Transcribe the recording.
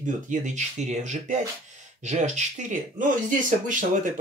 Бьет ed4, fg5, gh4. Но здесь обычно в этой